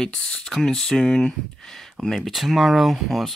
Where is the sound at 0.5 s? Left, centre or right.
Centre.